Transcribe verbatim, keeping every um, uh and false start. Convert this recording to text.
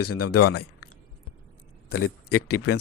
Pencil দাম দেওয়া নাই। তাহলে একটি পেন্সিল।